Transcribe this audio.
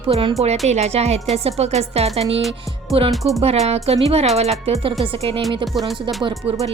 पुरणपोळ्या तेलाच्या आहेत त्या सपक असतात आणि पुरण खूप कमी भरावं लागतं, तर तसं काही नाही, मी तर पुरणसुद्धा भरपूर भरले.